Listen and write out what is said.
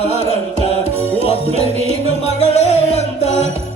ಅಂತ, ಒಬ್ಳೆ ನೀನು ಮಗಳೇ ಅಂತ.